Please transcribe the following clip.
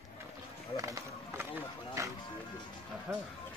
Aha.